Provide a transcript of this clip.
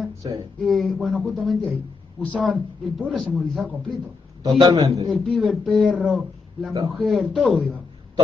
Sí. Bueno, justamente ahí. Usaban, el pueblo se movilizaba completo. Totalmente. El pibe, el perro, la mujer, todo iba.